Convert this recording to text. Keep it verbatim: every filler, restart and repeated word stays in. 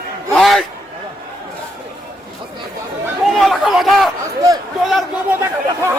এই! বোমা দেখা মাথা তোদের বোমা দেখা মাথা।